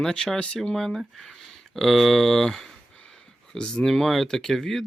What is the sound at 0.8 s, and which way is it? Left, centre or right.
Speech, centre.